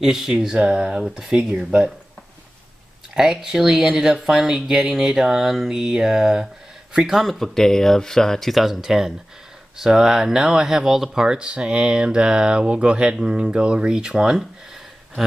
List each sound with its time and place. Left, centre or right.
0.0 s speech: centre
3.2 s speech: centre